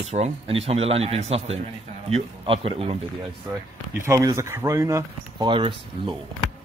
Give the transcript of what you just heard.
It's wrong, and you told me the lanyard means nothing. I've got it all on video, so you told me there's a coronavirus law.